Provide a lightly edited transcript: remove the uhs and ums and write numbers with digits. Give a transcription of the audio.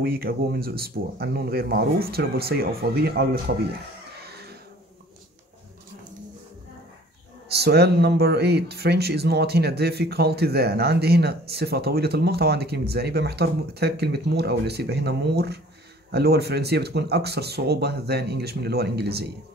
Week ago منذ أسبوع. Unknown غير معروف، terrible سيء أو فظيع، ugly قبيح. السؤال number 8، French is not هنا difficult than. عندي هنا صفة طويلة المقطع وعندي كلمة than، يبقى محتاج كلمة more أو less، يبقى هنا more. اللغة الفرنسية بتكون أكثر صعوبة than English من اللغة الإنجليزية.